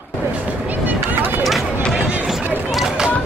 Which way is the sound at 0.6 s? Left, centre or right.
Right.